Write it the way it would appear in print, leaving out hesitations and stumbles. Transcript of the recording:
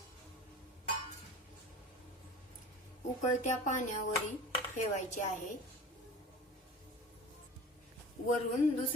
उकळत्या पाण्यावरी ठेवायचे आहे. वरून दुसऱ्या.